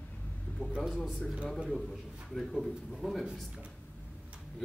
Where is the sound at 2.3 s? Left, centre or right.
Centre.